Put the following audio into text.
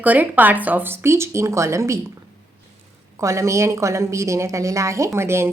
Correct parts of speech in column B. Column A आणि column बी देण्यात आलेला आहे. मध्ये.